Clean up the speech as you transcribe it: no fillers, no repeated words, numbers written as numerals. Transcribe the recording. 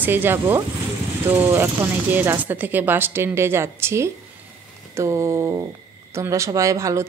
যাব। তো এখন এই যে রাস্তা থেকে বাস স্ট্যান্ডে যাচ্ছি। তো তোমরা সবাই ভালো।